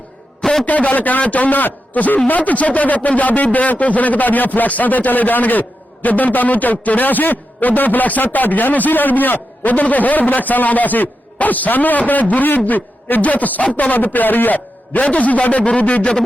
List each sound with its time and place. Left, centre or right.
0.6 s a man's voice: left
15.1 s a man's voice: left